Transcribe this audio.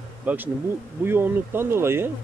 Bak şimdi bu yoğunluktan dolayı.